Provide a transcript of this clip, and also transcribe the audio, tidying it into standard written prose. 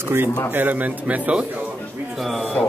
Discrete element method.